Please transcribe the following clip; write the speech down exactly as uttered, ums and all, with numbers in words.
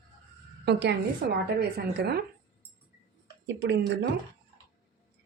Okay అండి, so water వేసాను కదా, ఇప్పుడు ఇందులో.